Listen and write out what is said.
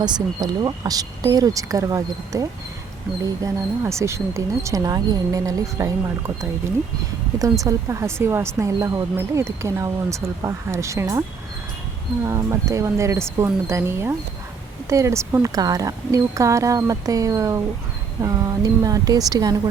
Simple, ಅಷ್ಟೇ ರುಚಿಕರವಾಗಿರುತ್ತೆ. ನೋಡಿ, ಈಗ ನಾನು ಹಸಿ ಶುಂಠಿನ ಚೆನ್ನಾಗಿ ಎಣ್ಣೆಯಲ್ಲಿ ಫ್ರೈ ಮಾಡ್ಕೋತಾ ಇದ್ದೀನಿ. ಇದೊಂದು ಸ್ವಲ್ಪ ಹಸಿ ವಾಸನೆ ಎಲ್ಲ ಹೋದ್ಮೇಲೆ ಇದಕ್ಕೆ ನಾವು ಒಂದು ಸ್ವಲ್ಪ ಅರಿಶಿಣ ಮತ್ತು ಒಂದೆರಡು ಸ್ಪೂನ್ ಧನಿಯಾ ಮತ್ತು 2 ಸ್ಪೂನ್ ಖಾರ. ನೀವು ಖಾರ ಮತ್ತು ನಿಮ್ಮ ಟೇಸ್ಟಿಗೆ ಅನುಗುಣ.